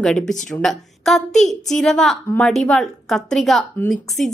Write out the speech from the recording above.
ഘടിപ്പിച്ചിട്ടുണ്ട്. കത്തി, ചിരവ, മടിവാൾ, കത്രിക, മിക്സി.